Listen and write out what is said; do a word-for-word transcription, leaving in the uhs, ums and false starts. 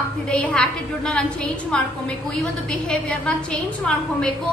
ಆಗ್ತಿದೆ, ಈ ಆಟಿಟ್ಯೂಡ್ ನ ನಾನು ಚೇಂಜ್ ಮಾಡ್ಕೊಬೇಕು, ಈ ಒಂದು ಬಿಹೇವಿಯರ್ ನ ಚೇಂಜ್ ಮಾಡ್ಕೊಬೇಕು.